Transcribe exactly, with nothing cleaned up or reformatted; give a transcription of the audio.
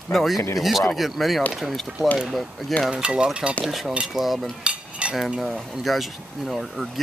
No, he, he's going to get many opportunities to play, but again, there's a lot of competition on this club, and and uh, and guys, you know, are, are